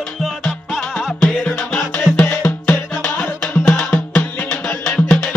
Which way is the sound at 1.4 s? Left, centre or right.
Left.